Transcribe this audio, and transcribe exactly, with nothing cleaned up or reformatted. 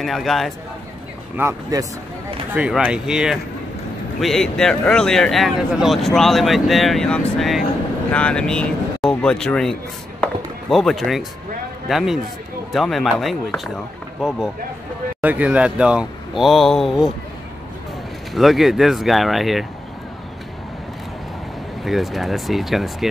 Now guys, not this street right here. We ate there earlier and there's a little trolley right there, you know what I'm saying? Know what I mean? Boba drinks. Boba drinks? That means dumb in my language though. Bobo. Look at that though. Whoa. Look at this guy right here. Look at this guy. Let's see, he's gonna scare.